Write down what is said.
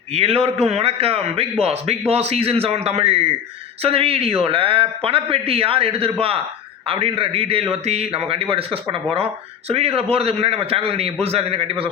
எல்லோருக்கும் வணக்கம். Bigg Boss season 7 Tamil. So இந்த வீடியோவில் பணப்பெட்டி யார் எடுத்திருப்பா அப்படின்ற டீட்டெயில் பற்றி நம்ம கண்டிப்பாக டிஸ்கஸ் பண்ண போகிறோம். ஸோ வீடியோக்குள்ள போகிறதுக்கு முன்னாடி நம்ம சேனலுக்கு நீங்கள் புதுசாக இருந்தீங்கன்னா கண்டிப்பாக.